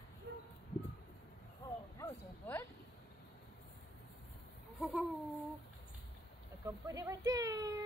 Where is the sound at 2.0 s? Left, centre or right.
Centre.